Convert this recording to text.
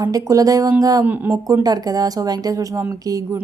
అంటే కులదైవంగా మొక్కుంటారు కదా, సో వెంకటేశ్వర స్వామికి.